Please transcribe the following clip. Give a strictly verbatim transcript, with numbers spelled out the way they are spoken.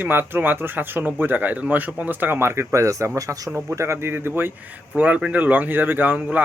মাত্র মাত্র সাতশো নব্বই টাকা। এটা নয়শো পঞ্চাশ টাকা মার্কেট প্রাইস আছে, আমরা সাতশো নব্বই টাকা দিয়ে দিয়ে দিব এই ফ্লোরাল প্রিন্টের লং হিজাবি গাউনগুলো।